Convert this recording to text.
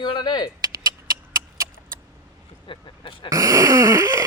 வாடா டேய்.